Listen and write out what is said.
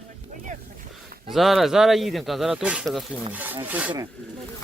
Зараз їдемо там, зараз Толічка засунемо. А, що сторони?